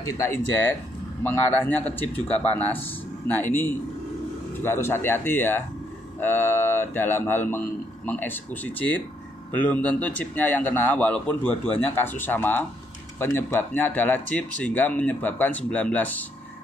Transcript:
Kita injek, mengarahnya ke chip juga panas. Nah, ini juga harus hati-hati ya dalam hal mengeksekusi chip. Belum tentu chipnya yang kena, walaupun dua-duanya kasus sama. Penyebabnya adalah chip sehingga menyebabkan 19.